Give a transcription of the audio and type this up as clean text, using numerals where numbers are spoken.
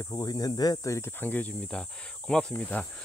보고 있는데 또 이렇게 반겨줍니다. 고맙습니다.